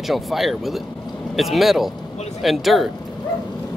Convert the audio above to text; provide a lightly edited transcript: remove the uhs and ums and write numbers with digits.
On fire, will it? It's metal and dirt.